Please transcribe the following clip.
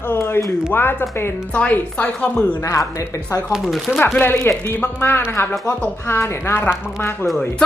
อยหรือว่าจะเป็นสร้อยข้อมือนะครับในเป็นสร้อยข้อมือ ซึ่งแบบคือรายละเอียดดีมากๆนะครับ แล้วก็ตรงผ้าเนี่ยน่ารักมากๆเลย